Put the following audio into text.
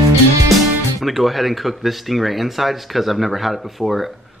I'm gonna go ahead and cook this stingray inside just because I've never had it before.